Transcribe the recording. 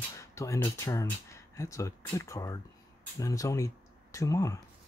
till end of turn. That's a good card. And it's only 2 mana.